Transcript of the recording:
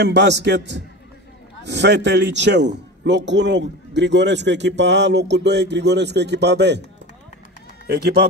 Basket, fete liceu. Locul 1, Grigorescu, echipa A, locul 2, Grigorescu, echipa B. Echipa